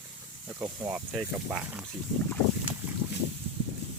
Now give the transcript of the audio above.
แล้วก็หอบใส่กระบะจั่งซี้